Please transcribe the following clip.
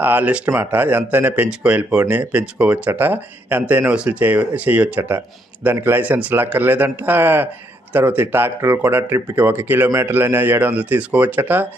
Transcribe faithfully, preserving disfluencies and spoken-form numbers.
వాళ్ళ ఇష్టమట, ఎంతైనా పెంచుకో వెళ్ళిపోని పెంచుకోవచ్చట, ఎంతైనా వసూలు చేయ చేయవచ్చట. దానికి లైసెన్స్ అక్కర్లేదంట. తర్వాత ఈ ట్రాక్టర్లు కూడా ట్రిప్కి ఒక కిలోమీటర్లైనా ఏడు వందలు తీసుకోవచ్చట.